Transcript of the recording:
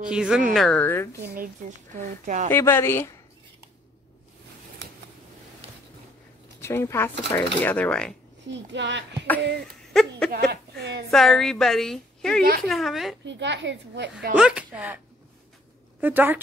He's a nerd. He needs his flu shot. Hey, buddy. Turn your pacifier the other way. He got his. Sorry, buddy. Here, you can have it. He got his wet dog shot. Look! The doctor.